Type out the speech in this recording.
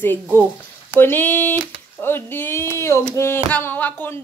Ago. Kò ní ogun ká máa wá kóńdó.